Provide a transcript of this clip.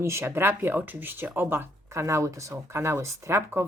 Anisia Drapie. Oczywiście oba kanały to są kanały strapkowe.